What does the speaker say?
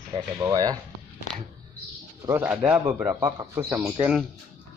Oke, saya bawa ya. Terus ada beberapa kaktus yang mungkin